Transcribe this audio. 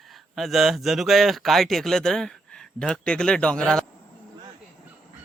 जणू काय काय टेकलं तर ढग टेकलं डोंगराला.